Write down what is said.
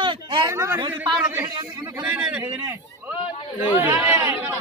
এই যে।